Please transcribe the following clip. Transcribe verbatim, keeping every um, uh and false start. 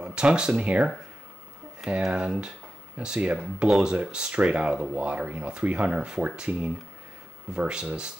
tungsten here, and you can see it blows it straight out of the water, you know, three hundred fourteen versus